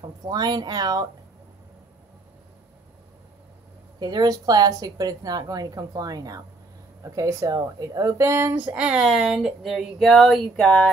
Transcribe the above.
Come flying out. Okay, there is plastic, but it's not going to come flying out. Okay, so it opens, and there you go. You've got